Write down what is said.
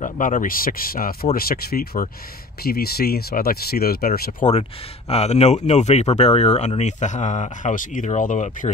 about every 4 to 6 feet for PVC, so I'd like to see those better supported. The no vapor barrier underneath the house either, although it appears